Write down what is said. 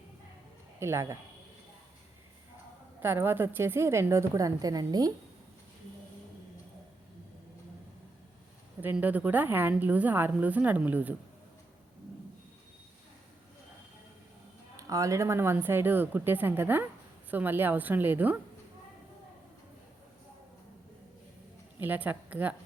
ఇలాగా. తర్వాత వచ్చేసి రెండోది కూడా అంతేనండి. రెండోది కూడా hand loose, arm loose, నడుము లూజు. ఆల్రెడీ మనం వన్ సైడ్ కుట్టేసాం కదా, సో మళ్ళీ అవసరం లేదు. ఇలా చక్కగా.